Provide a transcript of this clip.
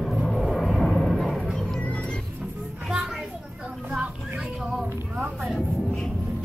Bakit? Matanda ako sa'yo. Bakit?